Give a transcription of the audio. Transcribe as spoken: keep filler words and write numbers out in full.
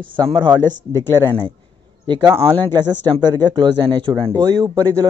Summer holidays declare అయినాయి. ఇక online classes టెంపరీగా క్లోజ్ అయినాయి చూడండి. ఓయూ పరిధిలో.